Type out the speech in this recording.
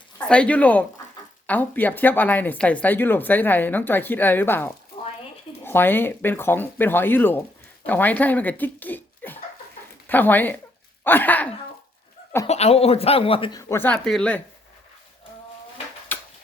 ไซส์ยุโรป เอาเปรียบเทียบอะไรเนี่ยใส่ไซส์ยุโรปไซส์ไทย น้องจอยคิดอะไรหรือเปล่า หอย หอยเป็นของเป็นหอยยุโรปแต่หอยไทยมันก็จิกกี้ ถ้าหอย เอาโอซาหัวโอซาตื่นเลย